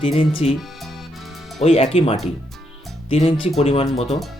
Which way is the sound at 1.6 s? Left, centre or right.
Left.